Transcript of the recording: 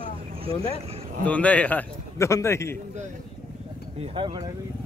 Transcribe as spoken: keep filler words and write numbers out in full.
दोंदा दोंदा यार, दोंदा ही यार बड़ा कोई।